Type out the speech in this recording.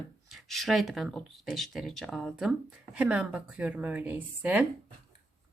Şurayı da ben 35 derece aldım. Hemen bakıyorum öyleyse.